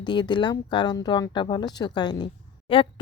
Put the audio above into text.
দিয়ে দিলাম, কারণ রংটা ভালো শুকায়নি। একটু।